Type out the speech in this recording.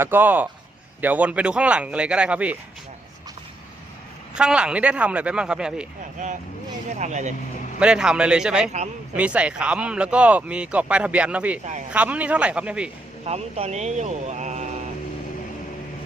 แล้วก็เดี๋ยววนไปดูข้างหลังเลยก็ได้ครับพี่ ข้างหลังนี่ได้ทำอะไรไปบ้างครับเนี่ยพี่ ก็ไม่ได้ทำอะไรเลย ไม่ได้ทำอะไรเลยใช่ไหม มีใส่ค้ำแล้วก็มีกรอบป้ายทะเบียนนะพี่ ใช่ครับ ค้ำนี่เท่าไหร่ครับเนี่ยพี่ ค้ำตอนนี้อยู่